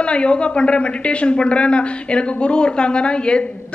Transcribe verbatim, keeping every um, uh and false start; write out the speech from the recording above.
நான் யோகா பண்ணுறேன், மெடிடேஷன் பண்ணுறேன், நான் எனக்கு குரு இருக்காங்கன்னா. எது.